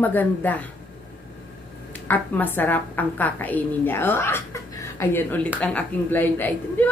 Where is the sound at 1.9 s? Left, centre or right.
Centre.